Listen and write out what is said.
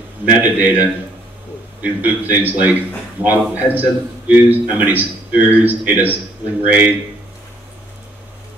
Metadata include things like model headset used, how many sensors, data sampling rate.